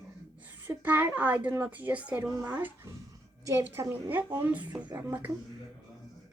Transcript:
Süper aydınlatıcı serum var. C vitaminli. Onu süreceğim. Bakın.